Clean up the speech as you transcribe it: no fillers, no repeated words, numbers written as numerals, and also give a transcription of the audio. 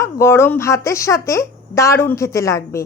গরম ভাতের সাথে দারুণ খেতে লাগবে।